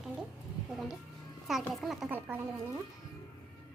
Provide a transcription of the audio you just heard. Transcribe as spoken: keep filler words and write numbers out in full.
అండి. ఇదిగోండి, సాల్ట్ వేసుకొని మొత్తం కలుపుకోవాలండి ఇవన్నీ.